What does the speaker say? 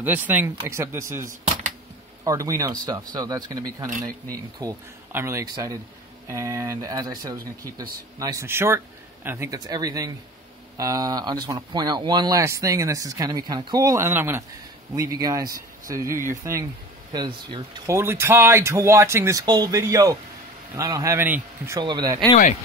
This thing, except this is Arduino stuff, so that's going to be kind of neat and cool. I'm really excited, and as I said, I was going to keep this nice and short, and I think that's everything. I just want to point out one last thing, and this is going to be kind of cool, and then I'm going to leave you guys to do your thing, because you're totally tied to watching this whole video, and I don't have any control over that. Anyway.